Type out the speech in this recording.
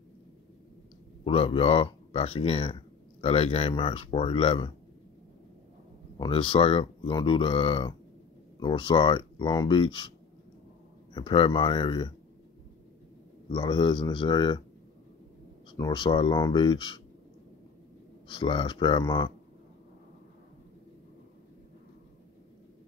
What up, y'all? Back again. LA Game Max Part 11. On this sucker, we're gonna do the North Side Long Beach and Paramount area. A lot of hoods in this area. It's North Side Long Beach slash Paramount.